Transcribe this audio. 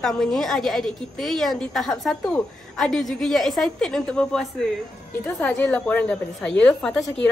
Terutamanya adik-adik kita yang di tahap 1. Ada juga yang excited untuk berpuasa. Itu sahaja laporan daripada saya, Fatah Syakira.